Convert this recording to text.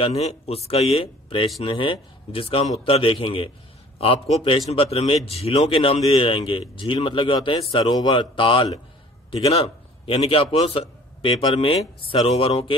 है उसका ये प्रश्न है जिसका हम उत्तर देखेंगे। आपको प्रश्न पत्र में झीलों के नाम दिए जाएंगे। झील मतलब क्या होते हैं? सरोवर, ताल, ठीक है ना। यानी कि आपको पेपर में सरोवरों के